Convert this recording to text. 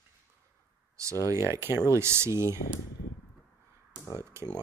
So yeah, I can't really see. Oh, it came off.